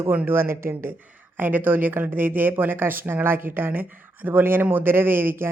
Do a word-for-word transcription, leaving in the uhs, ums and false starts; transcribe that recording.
കൊണ്ടുവന്നിട്ടുണ്ട്. അതിന്റെ തൊലിയൊക്കെ കളഞ്ഞിട്ട് ഇതേപോലെ കഷ്ണങ്ങളാക്കിയിട്ടാണ്. അതുപോലെ ഞാൻ മുതിര വേവിക്കാൻ.